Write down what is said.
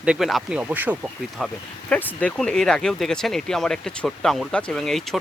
দেখবেন আপনি অবশ্যই উপকৃত হবেন। ফ্রেন্ডস দেখুন, এর আগেও দেখেছেন এটি আমার একটা ছোট্ট আঙুর গাছ এবং এই ছোট্ট